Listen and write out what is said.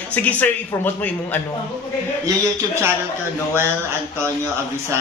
Sige sir, i-promote mo imong ano. Yung YouTube channel ko, Noel Antonio Avisado.